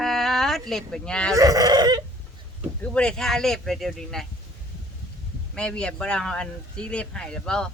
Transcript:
ดเล็บก็ยาวเลย คือบ่ได้ทาเล็บเลยเดี๋ยวนี้นะ แม่เวียดบ่ได้เอาอันสีเล็บให้แล้วบ่